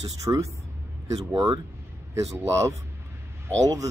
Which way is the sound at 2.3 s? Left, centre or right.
Right.